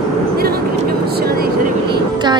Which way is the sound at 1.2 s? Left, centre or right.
Right.